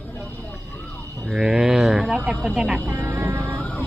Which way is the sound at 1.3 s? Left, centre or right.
Centre.